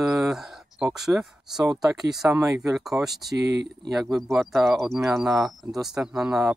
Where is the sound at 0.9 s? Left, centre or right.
Centre.